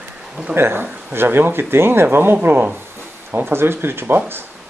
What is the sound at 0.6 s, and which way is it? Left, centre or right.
Speech, right.